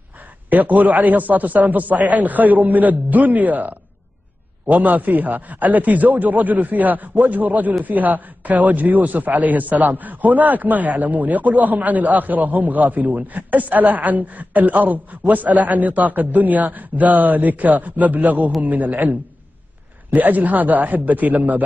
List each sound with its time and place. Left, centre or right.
0.5 s a man's voice: right